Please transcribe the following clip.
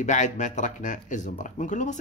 بعد ما تركنا الزنبرك. من كله بسيط.